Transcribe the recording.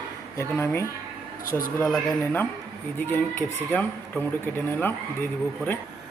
এখন আমি সসগুলো লাগাই নিলাম। এদিকে আমি ক্যাপসিকাম টমেটো কেটে নিলাম, দিয়ে দিব উপরে।